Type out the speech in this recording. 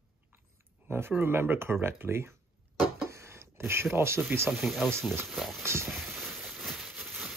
Now, if I remember correctly, there should also be something else in this box.